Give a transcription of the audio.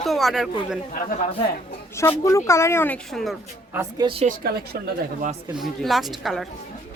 Order করবেন। সবগুলো কালারই অনেক সুন্দর। আজকের শেষ কালেকশনটা দেখাবো আজকের video. Last colour.